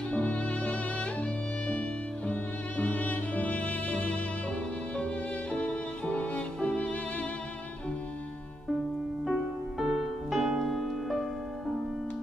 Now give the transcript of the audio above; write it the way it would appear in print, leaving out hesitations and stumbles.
(no speech)